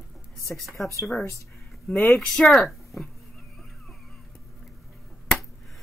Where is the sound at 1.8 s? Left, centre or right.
Left.